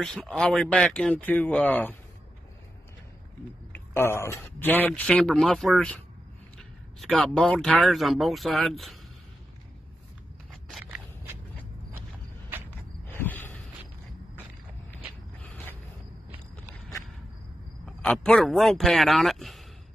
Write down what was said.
All the way back into Jag chamber mufflers. It's got bald tires on both sides. I put a roll pad on it.